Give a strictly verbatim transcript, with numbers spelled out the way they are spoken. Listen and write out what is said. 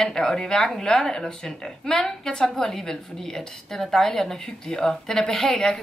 Og det er hverken lørdag eller søndag. Men jeg tager den på alligevel, fordi at den er dejlig, og den er hyggelig, og den er behagelig. Jeg kan